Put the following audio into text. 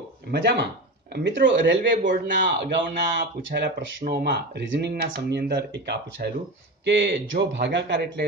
મજામાં? મિત્રો, રેલવે બોર્ડના અગાઉના પૂછાયેલા પ્રશ્નોમાં રિઝનિંગના સમની અંદર એક આ પૂછાયેલું કે જો ભાગાકાર એટલે